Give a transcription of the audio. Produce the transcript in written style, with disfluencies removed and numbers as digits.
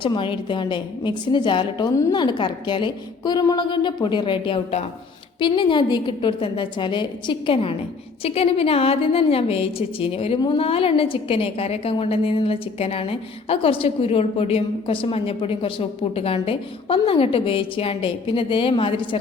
മണി എടുത്തുകൊണ്ടേ മിക്സിന് ജാറിലിട്ട് ഒന്നാണ് കറക്കിയാൽ കുരുമുളകിന്റെ പൊടി റെഡി ആവട്ടോ. പിന്നെ ഞാൻ ഇതിലേക്ക് ഇട്ട് കൊടുത്തത് എന്താ വെച്ചാൽ ചിക്കനാണ്. ചിക്കന് പിന്നെ ആദ്യം തന്നെ ഞാൻ വേവിച്ച് വെച്ചിന്. ഒരു 3-4 എണ്ണം ചിക്കനെ കറിയൊക്കെ കൊണ്ടുവന്നിന്നുള്ള ചിക്കനാണ്. അത് കുറച്ച് കുരുവൾ പൊടിയും കുറച്ച് മഞ്ഞൾപ്പൊടിയും കുറച്ച് ഉപ്പിട്ട് കാണ്ട് ഒന്നങ്ങോട്ട് വേവിച്ചാണ്ടേ പിന്നെ ഇതേമാതിരി.